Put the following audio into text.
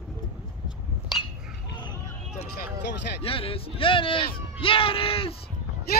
It's over his head. It's over his head. Yeah, it is. Yeah, it is. Yeah, it is. Yeah.